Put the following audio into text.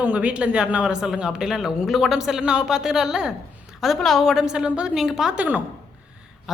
உங்கள் வீட்டிலேருந்து யாருன்னா வர சொல்லுங்கள் அப்படிலாம் இல்லை. உங்களுக்கு உடம்பு சரியில்லைன்னா அவள் பார்த்துக்கிறாள்ல, அதுபோல் அவள் உடம்பு சரியில்லைம்போது நீங்கள் பார்த்துக்கணும்.